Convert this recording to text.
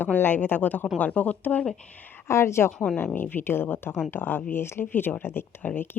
যখন লাইভে থাকবো তখন গল্প করতে পারবে, আর যখন আমি ভিডিও দেবো তখন তো অবভিয়াসলি ভিডিওটা দেখতে পারবে। কি।